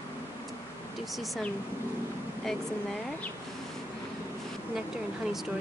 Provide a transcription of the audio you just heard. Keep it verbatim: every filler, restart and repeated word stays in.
Do see some eggs in there. Nectar and honey stores.